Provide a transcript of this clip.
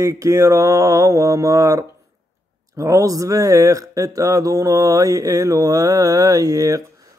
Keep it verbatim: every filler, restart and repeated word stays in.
קרא ואמר עוזבך את אדוני אלוהיך.